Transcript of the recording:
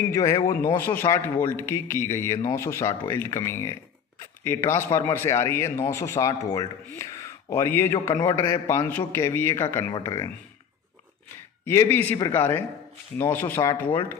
जो है वो 960 वोल्ट की की गई है, 960 वोल्ट कमिंग है, ये ट्रांसफार्मर से आ रही है 960 वोल्ट। और ये जो कन्वर्टर है 500 kVA का कन्वर्टर है, ये भी इसी प्रकार है 960 वोल्ट।